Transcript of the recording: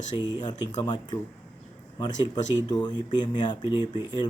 Si Arting Camacho, Marcel Placido, Eufemia Felipe, El.